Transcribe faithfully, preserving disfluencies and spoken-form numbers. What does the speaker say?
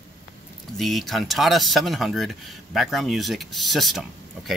The Cantata seven hundred background music system. Okay.